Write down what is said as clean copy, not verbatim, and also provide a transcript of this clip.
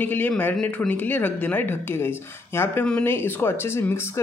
के लिए मैरिनेट होने के लिए रख देना है ढक के गाइस। यहाँ पे हमने इसको अच्छे से मिक्स कर।